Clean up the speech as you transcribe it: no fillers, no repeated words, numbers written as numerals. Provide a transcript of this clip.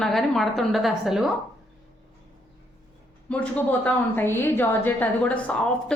కానీ మడత ఉండదు అసలు, ముడుచుకుపోతూ ఉంటాయి. జార్జెట్ అది కూడా సాఫ్ట్.